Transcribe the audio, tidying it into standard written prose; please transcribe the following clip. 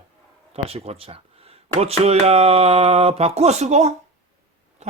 다시 고자. 고쳐야 바꾸어 쓰고.